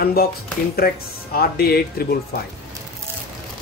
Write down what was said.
Unbox Interex RD8555.